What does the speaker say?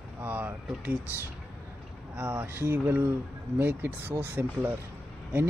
to teach. He will make it so simpler. Any